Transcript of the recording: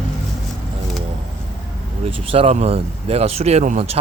아이고, 우리 집사람은 내가 수리해 놓으면 차.